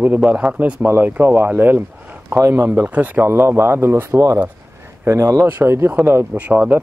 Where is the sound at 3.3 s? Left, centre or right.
Right.